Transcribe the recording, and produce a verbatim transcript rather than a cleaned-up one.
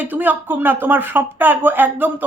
তুমি অক্ষম না, তোমার সবটা একদম।